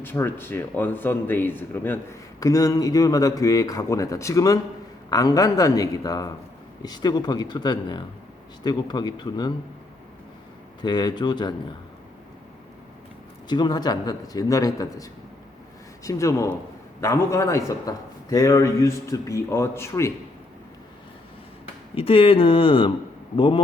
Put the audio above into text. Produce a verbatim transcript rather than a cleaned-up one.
Church on Sundays. 그러면 그는 일요일마다 교회에 가곤 했다. 지금은 안 간다는 얘기다. 시제 곱하기 to잖냐. 시제 곱하기 to는 대조잖냐. 지금은 하지 않는다는 뜻이야. 옛날에 했다는 뜻이고. 심지어 뭐 나무가 하나 있었다. There used to be a tree. 이때는 뭐뭐.